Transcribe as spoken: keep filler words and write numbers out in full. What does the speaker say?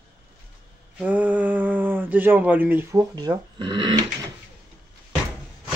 Euh, déjà, on va allumer le four, déjà.